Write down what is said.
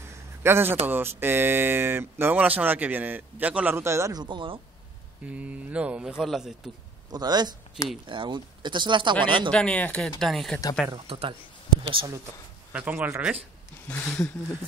Gracias a todos. Nos vemos la semana que viene. Ya con la ruta de Dani, supongo, ¿no? No, mejor la haces tú. ¿Otra vez? Sí. Esta se la está guardando. Dani es que está perro, total. Absoluto. ¿Me pongo al revés?